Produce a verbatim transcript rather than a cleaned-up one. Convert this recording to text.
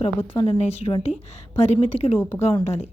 ప్రభుత్వం నిర్ణయించినటువంటి పరిమితికి లోపుగా ఉండాలి.